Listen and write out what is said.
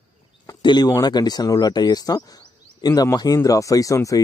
தெளிவான கண்டிஷனில் உள்ள டயர்ஸ் தான். இந்த மஹிந்திரா 575.